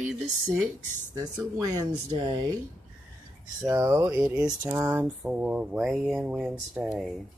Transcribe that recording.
The 6th, that's a Wednesday. So it is time for Weigh-In Wednesday.